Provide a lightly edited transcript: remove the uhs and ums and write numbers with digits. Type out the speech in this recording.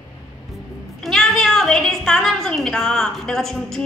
안녕하세요, 메이드니스타 한아름송입니다. 내가 지금 등